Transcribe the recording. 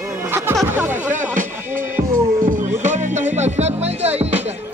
O jovem tá rebaixado mais ainda.